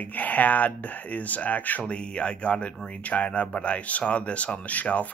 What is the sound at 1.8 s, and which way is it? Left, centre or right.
Speech, left.